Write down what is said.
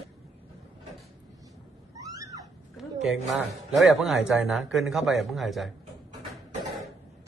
เก่งมาก แล้วอย่าเพิ่งหายใจนะกลืนเข้าไปอย่าเพิ่งหายใจ